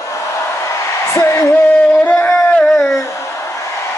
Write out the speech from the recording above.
Say water.